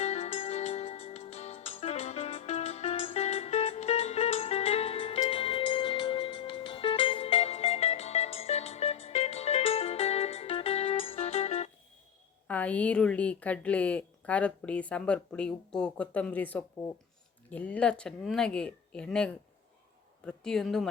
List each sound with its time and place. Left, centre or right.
0.0 s music: left
12.5 s a woman's voice: centre